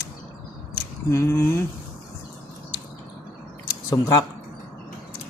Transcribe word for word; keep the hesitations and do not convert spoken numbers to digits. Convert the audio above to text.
อืม สมครับ